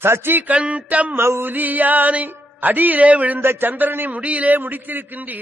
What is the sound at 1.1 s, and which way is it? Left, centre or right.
Speech, right.